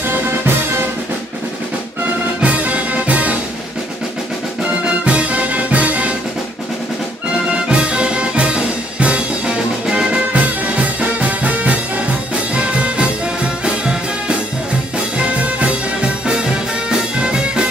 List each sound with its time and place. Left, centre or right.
2.4 s music: right
4.8 s music: centre
7.5 s music: centre